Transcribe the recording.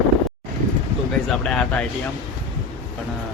તો ગાઈઝ, આપણે આ હતા એટીએમ પણ.